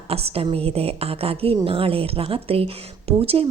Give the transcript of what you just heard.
ಅಷ್ಟಮಿ ಇದೆ. ಹಾಗಾಗಿ ನಾಳೆ ರಾತ್ರಿ ಪೂಜೆ.